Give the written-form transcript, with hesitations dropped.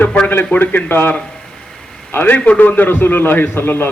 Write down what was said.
பழங்களை கொடுக்கின்றார். அதை கொண்டு வந்து ரசூலுல்லாஹி ஸல்லல்லாஹு.